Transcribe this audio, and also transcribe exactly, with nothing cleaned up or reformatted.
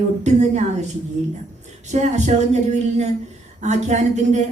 ഒട്ടും തന്നെ ആകർഷിക്കുകയില്ല. പക്ഷേ അശോകൻ ചരുവിലിന് ആഖ്യാനത്തിന്റെ.